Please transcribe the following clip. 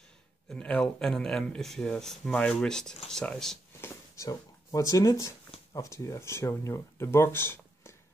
An L and an M if you have my wrist size. So what's in it? After you have shown you the box.